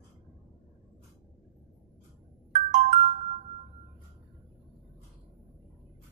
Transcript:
(no speech)